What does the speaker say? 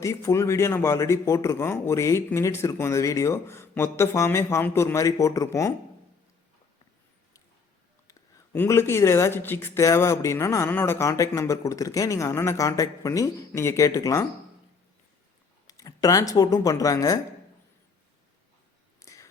Full video நம்ம already போட்டிருக்கோம். ஒரு 8 மினிட்ஸ் இருக்கும் அந்த வீடியோ. மொத்த ஃபார்மே ஃபார்ம் டூர் மாதிரி போட்டிருப்போம். உங்களுக்கு இதில் ஏதாச்சும் சிக்ஸ் தேவை அப்படின்னா நான் அண்ணனோட கான்டாக்ட் நம்பர் கொடுத்துருக்கேன். நீங்கள் அண்ணனை கான்டாக்ட் பண்ணி நீங்கள் கேட்டுக்கலாம். டிரான்ஸ்போர்ட்டும் பண்ணுறாங்க.